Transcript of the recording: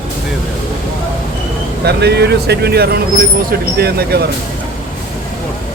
സാറിന്റെ ഈ ഒരു സ്റ്റേറ്റ്മെൻറ്റ് കാരണമാണ് പുള്ളി പോസ്റ്റ് ഡിലീറ്റ് ചെയ്യുന്നൊക്കെ പറഞ്ഞു.